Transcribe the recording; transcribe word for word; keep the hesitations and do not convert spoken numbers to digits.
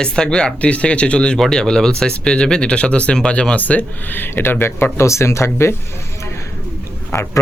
Size থাকবে আটত্রিশ থেকে ছেচল্লিশ body available size পেয়ে যাবেন। এটার সাথে সেম পাজামা আছে, এটার ব্যাকপার্টটাও সেম থাকবে। আর।